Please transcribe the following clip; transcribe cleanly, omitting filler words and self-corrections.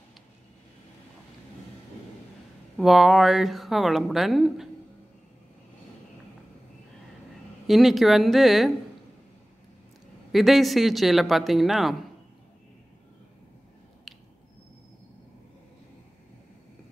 வாழ்க வளமுடன். இன்றைக்கி விதை சிகிச்சையில் பார்த்திங்கன்னா